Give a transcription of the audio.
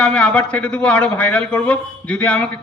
আমি আবার ছেড়ে দেবো, আরো ভাইরাল করব। যদি আমাকে।